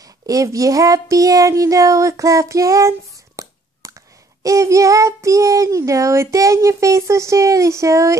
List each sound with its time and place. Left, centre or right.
0.0 s speech: right
4.4 s child singing: right